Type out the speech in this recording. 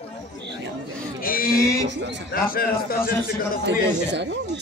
I nasze roztocze przygotowuje się.